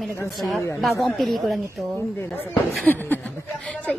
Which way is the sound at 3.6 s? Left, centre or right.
Left.